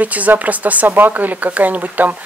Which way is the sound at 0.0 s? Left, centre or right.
Right.